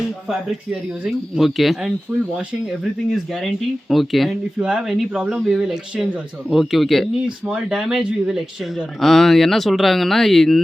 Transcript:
Fabrics we are using. And full washing, everything is guarantee. And if you have any problem, we will exchange also. Okay. Any small damage, we will exchange or என்ன சொல்கிறாங்கன்னா,